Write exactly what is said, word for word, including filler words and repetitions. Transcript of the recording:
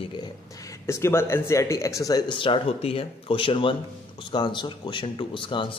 गए हैं। इसके बाद N C E R T exercise start होती है। क्वेश्चन वन उसका answer, question to उसका आंसर।